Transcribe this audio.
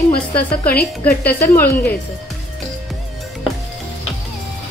मस्त असं कणिक घट्टसर मळून घ्यायचं.